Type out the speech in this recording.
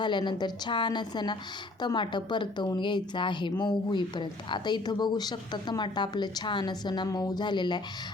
झाल्यानंतर छान असं ना टमाटर परतवून घ्यायचं आहे मऊ होईपर्यंत. आता इथं बघू शकता टमाटर आपलं छान असं ना मऊ झालेलं आहे.